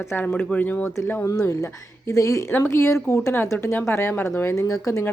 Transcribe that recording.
തലമുടി പൊഴിഞ്ഞു പോകത്തില്ല, ഒന്നുമില്ല. ഇത് നമുക്ക് ഈ ഒരു കൂട്ടിനകത്തോട്ട് ഞാൻ പറയാൻ മറന്നുപോയി, നിങ്ങൾക്ക് നിങ്ങളുടെ